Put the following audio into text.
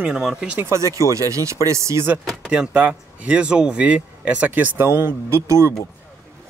Mano, o que a gente tem que fazer aqui hoje? A gente precisa tentar resolver essa questão do turbo.